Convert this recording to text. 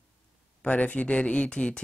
But if you did ETT,